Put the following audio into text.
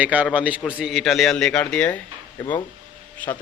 Lacquer varnish করছি Italian lacquer দিয়ে এবং সাথে।